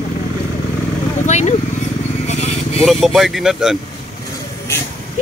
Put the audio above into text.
Babae no. Murag babae dinadaan.